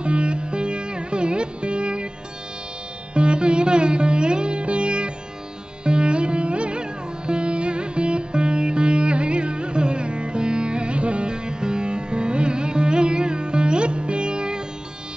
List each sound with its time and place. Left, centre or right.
0.0 s music: right
3.2 s music: right